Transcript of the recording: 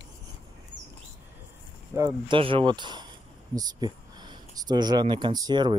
Да, даже вот, в принципе, с той же Анны консервы.